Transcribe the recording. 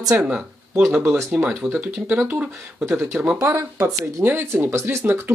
Полноценно можно было снимать вот эту температуру, вот эта термопара подсоединяется непосредственно к